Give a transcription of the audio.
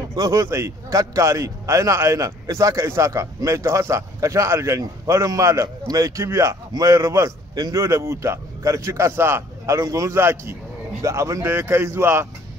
Tsoho tsaye, kakkare, aina aina, Isaka Isaka, mai tafasa, ƙashin aljani, farin malam, mai kibiya, mai rubas, indo da buta, karci ƙasa, a rungumi zaki, da abin da ya kai zuwa.